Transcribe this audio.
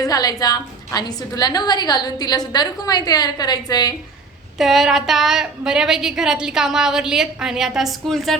घालायचा आणि सुटूला नऊवारी घालून तिला सुद्धा रुकुमाई तयार करायचंय. तर आता बऱ्यापैकी घरातली कामं आवरली आहेत आणि आता स्कूलचा.